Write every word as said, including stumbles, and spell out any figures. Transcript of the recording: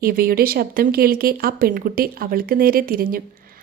ഇവയുടെ ശബ്ദം കേൾക്കെ ആ പെൺകുട്ടി അവൾക്ക് നേരെ തിരിഞ്ഞു.